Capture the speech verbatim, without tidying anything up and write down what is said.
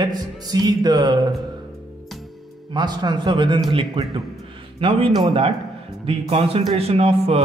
Let's see the mass transfer within the liquid too. Now we know that the concentration of uh,